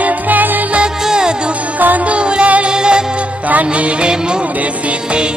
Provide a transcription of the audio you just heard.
කැල්මක දුක් කඳුලැල්ලක තනි වෙමු දෙසිතෙන්.